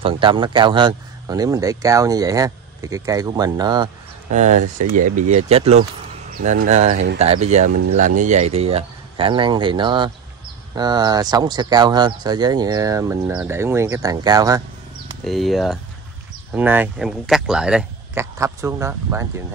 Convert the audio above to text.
Phần trăm nó cao hơn. Còn nếu mình để cao như vậy ha thì cái cây của mình nó sẽ dễ bị chết luôn. Nên hiện tại bây giờ mình làm như vậy thì khả năng thì nó sống sẽ cao hơn so với mình để nguyên cái tàn cao ha. Thì hôm nay em cũng cắt lại đây, cắt thấp xuống đó các anh chị.